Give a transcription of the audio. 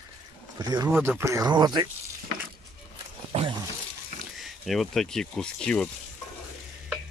Природа природы. И вот такие куски вот.